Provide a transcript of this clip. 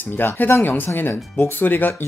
해당 영상에는 목소리가